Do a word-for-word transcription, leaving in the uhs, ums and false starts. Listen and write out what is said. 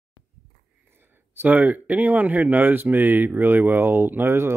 So anyone who knows me really well knows I